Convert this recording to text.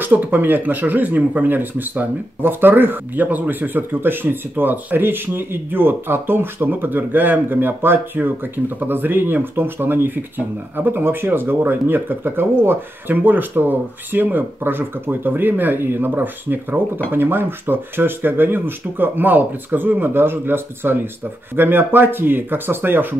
Что-то поменять в нашей жизни, мы поменялись местами. Во-вторых, я позволю себе все-таки уточнить ситуацию. Речь не идет о том, что мы подвергаем гомеопатию каким-то подозрениям в том, что она неэффективна. Об этом вообще разговора нет как такового. Тем более, что все мы, прожив какое-то время и набравшись некоторого опыта, понимаем, что человеческий организм штука мало предсказуемая даже для специалистов. Гомеопатии, как состоявшемуся